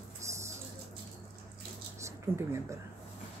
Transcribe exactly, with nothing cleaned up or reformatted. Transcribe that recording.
Twenty milliampere.